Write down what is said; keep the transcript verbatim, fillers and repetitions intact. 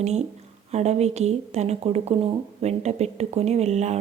అడవికి తన కొడుకును వెంటబెట్టుకుని వెళ్ళాడు.